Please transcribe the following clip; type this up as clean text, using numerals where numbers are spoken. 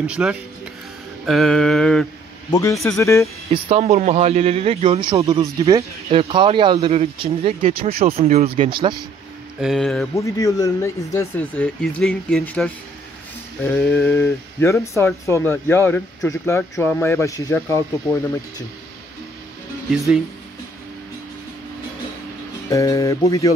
Gençler. Bugün sizleri İstanbul mahalleleriyle görmüş olduğunuz gibi kar yağdırır içinde geçmiş olsun diyoruz gençler. Bu videolarını izlerseniz izleyin gençler. Yarım saat sonra yarın çocuklar çoğalmaya başlayacak kar topu oynamak için. İzleyin. Bu video.